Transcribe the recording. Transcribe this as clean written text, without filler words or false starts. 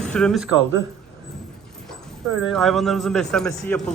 Süremiz kaldı. Böyle hayvanlarımızın beslenmesi yapıldı.